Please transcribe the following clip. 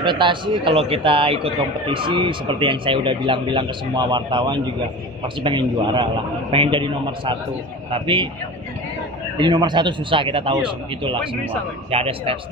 Ekspektasi kalau kita ikut kompetisi seperti yang saya udah bilang-bilang ke semua wartawan juga, pasti pengen juara lah, pengen jadi nomor satu. Tapi jadi nomor satu susah, kita tahu itulah semua. Ya ada step.